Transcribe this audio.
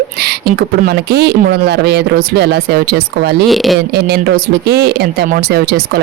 ఇంక ఇప్పుడు మనకి 365 రోజులు ఎలా సేవ్ చేసుకోవాలి, ఎన్నెన్ని రోజులకి ఎంత అమౌంట్ సేవ్ చేసుకోవాలి.